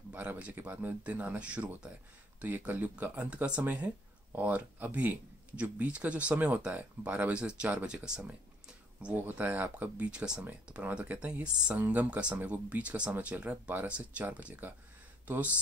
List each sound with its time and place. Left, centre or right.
0.1 s speech: right
9.1 s speech: right
10.1 s speech: centre